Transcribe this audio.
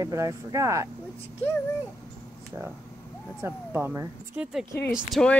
But I forgot. Let's get it. So that's a bummer. Let's get the kiddies' toy.